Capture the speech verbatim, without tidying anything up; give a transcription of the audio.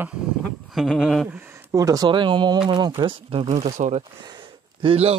Udah sore ngomong-ngomong memang, Bes, benar-benar udah sore. Hilang.